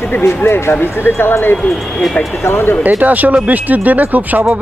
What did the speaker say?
বৃষ্টিতে ভিজলে বা বৃষ্টিতে চালালে এই বাইকটা চালানো যাবে? এটা আসলে বৃষ্টির দিনে খুব স্বাভাবিক।